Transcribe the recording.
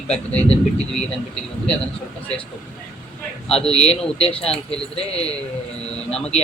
Feedback ಇದೆ, ಇದನ್ನು ಬಿಟ್ಟಿದ್ವಿ, ಇದನ್ನು ಬಿಟ್ಟಿದ್ವಿ ಅಂದರೆ ಅದನ್ನು ಸ್ವಲ್ಪ ಸೇರಿಸ್ಕೋಬೋದು. ಅದು ಏನು ಉದ್ದೇಶ ಅಂತ ಹೇಳಿದರೆ ನಮಗೆ.